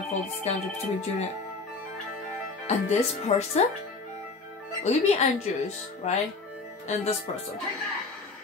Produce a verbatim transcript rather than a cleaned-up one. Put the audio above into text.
For the scandal between Junior and this person? Will you be Andrews, right? And this person.